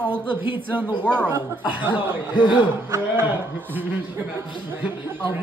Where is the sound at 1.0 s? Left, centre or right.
Centre.